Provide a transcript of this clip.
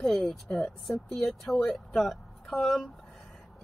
Page at cynthiatoet.com.